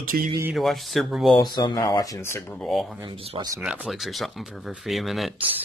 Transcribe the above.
TV to watch the Super Bowl, so I'm not watching the Super Bowl. I'm gonna just watch some Netflix or something for a few minutes.